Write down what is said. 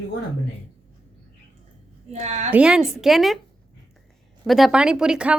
કોને બનાવી? રિયાન્સ કેને બધા પાણીપુરી ખાવા.